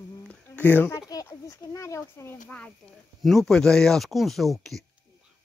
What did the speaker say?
Că el... Parcă zici că n-are ochi să ne vadă. Nu, păi, dar e ascunsă ochii.